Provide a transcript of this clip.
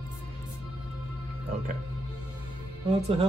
Okay. That's a